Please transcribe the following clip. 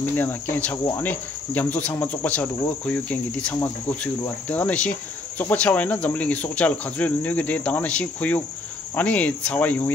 བུ་གླིང་ནང་རྐྱེན་ཆགས་གོ། ཨ་ནི་རྒྱ་མཚོ་ཚང་མ་བཙོག་པ་ཆགས་འགྲོ་གོ། ཁོར་ཡུག་རྐྱེན་གྱིས་འདི་ཚང་མ་གི་འགོ་ཚུགས་རེད་བ། དེ་ག་ནང་བཞིན་བཙོག་པ་ཆགས་པ་ཡིན་ན་འཛམ་བུ་གླིང་གི་སྲོག་ཆགས་ལ་ག་ཚོད་གནོད་ཀྱི་རེད། ད་ག་ནང་བཞིན་ཁོར་ཡུག་ཨ་ནི་ཚ་བ་ཡོང་